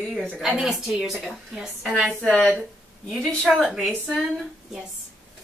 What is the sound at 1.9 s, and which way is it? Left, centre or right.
Speech, centre.